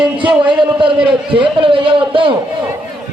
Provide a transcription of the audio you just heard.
నుంచి వైదొలుగుతారు, మీరు చేతులు వేయవద్దు.